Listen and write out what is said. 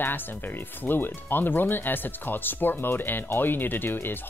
Fast and very fluid. On the Ronin S, it's called Sport Mode, and all you need to do is